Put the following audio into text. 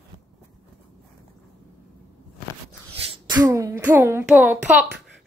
Boom, boom, boom, pop.